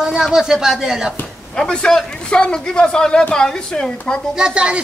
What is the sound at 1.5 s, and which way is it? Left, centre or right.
A man's voice, centre.